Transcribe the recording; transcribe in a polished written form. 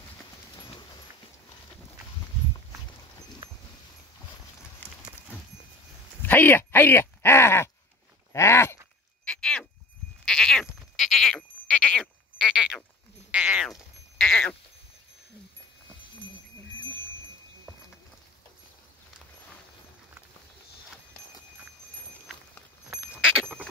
Hayya, hayya.